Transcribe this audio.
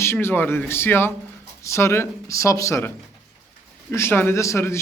Dişimiz var dedik. Siyah, sarı, sapsarı. 3 tane de sarı diş.